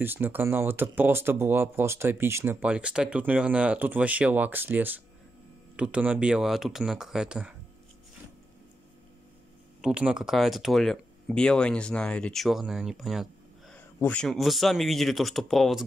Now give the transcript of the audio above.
На канал. Это просто была просто эпичная паль. Кстати, тут, наверное, тут вообще лак слез. Тут она белая, а тут она какая-то. Тут она какая-то то ли белая, не знаю, или черная, непонятно. В общем, вы сами видели то, что провод.